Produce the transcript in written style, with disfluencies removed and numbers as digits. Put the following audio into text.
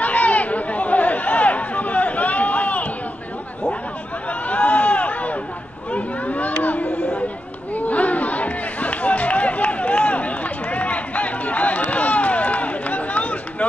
No.